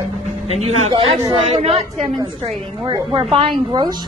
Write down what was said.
And you have Actually, we're not demonstrating. We're buying groceries.